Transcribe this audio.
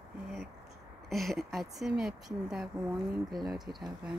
예, 아침에 핀다고 모닝 글로리라고.